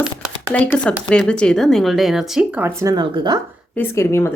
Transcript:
Like, subscribe ചെയ്ത് നിങ്ങളുടെ energy കാർഡ്സിന് നൽകുക. Please guide me.